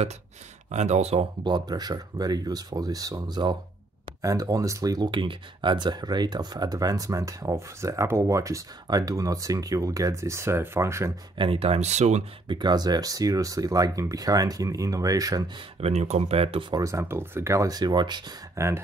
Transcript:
And also blood pressure, very useful this Sunzel. And honestly, looking at the rate of advancement of the Apple Watches, I do not think you will get this function anytime soon, because they are seriously lagging behind in innovation when you compare to, for example, the Galaxy Watch and